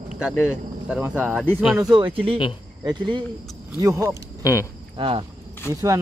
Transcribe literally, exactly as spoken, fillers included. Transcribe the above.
Tak ada tak ada masalah. This one also actually Hmm. actually you hop. Hmm. Ah, this one.